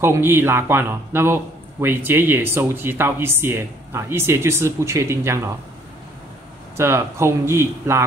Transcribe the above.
空翼拉冠哦。那么伟杰也收集到一些啊，一些就是不确定这样哦。这空翼拉。